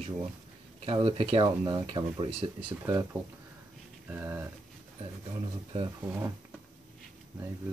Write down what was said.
One. Can't really pick it out on the camera, but it's a purple. There we go, another purple one. Navy.